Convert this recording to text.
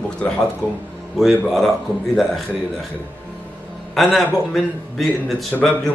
باقتراحاتكم وبارائكم إلى اخره إلى اخره. أنا بؤمن بان الشباب لهم.